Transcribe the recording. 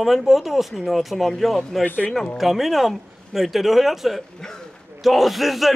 Moment pohotovostní, no a co mám dělat? No jděte jinam, kam jinam? No jděte do Hradce. To si se.